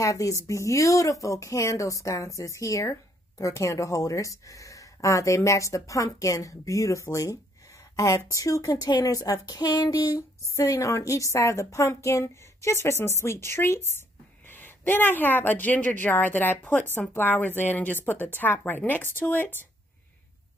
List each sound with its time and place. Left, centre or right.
0.0 s a woman's voice: left